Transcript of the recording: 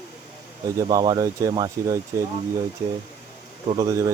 এই যে বাবা রয়েছে, মাসি রয়েছে, দিদি রয়েছে, টোটোতে যাবে।